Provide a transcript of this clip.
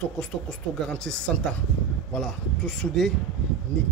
Costaud, costaud, garantie 100 ans. Voilà, tout soudé.